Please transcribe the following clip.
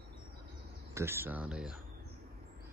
The Sarnia.